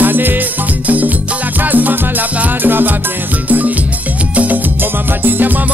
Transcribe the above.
Ale, lakaz mama laba, nou ava bien régale. Mon mama ti di amoin,